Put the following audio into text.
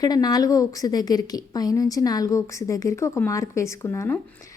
ఇక్కడ నాలుగో ఉక్సు దగ్గరికి, పైనుంచి నాలుగో ఉక్సు దగ్గరికి ఒక మార్క్ వేసుకున్నాను.